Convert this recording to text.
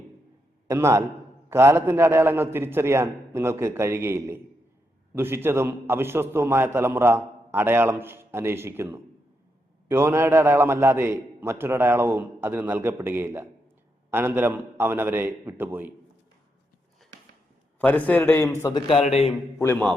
എന്നാൽ കാലത്തിൻ്റെ അടയാളങ്ങൾ തിരിച്ചറിയാൻ നിങ്ങൾക്ക് കഴിയുകയില്ലേ? ദുഷിച്ചതും അവിശ്വസ്തവുമായ തലമുറ അടയാളം അന്വേഷിക്കുന്നു. യോനയുടെ അടയാളമല്ലാതെ മറ്റൊരടയാളവും അതിന് നൽകപ്പെടുകയില്ല. അനന്തരം അവൻ അവരെ വിട്ടുപോയി. ഫരിസേയരുടെയും സദുക്കാരുടെയും പുളിമാവ്.